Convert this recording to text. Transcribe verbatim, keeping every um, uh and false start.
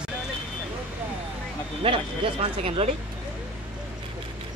Madam, just one second, ready?